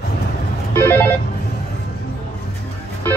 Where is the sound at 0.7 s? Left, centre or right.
Centre.